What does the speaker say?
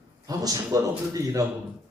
아무 상관없는데 일하고는.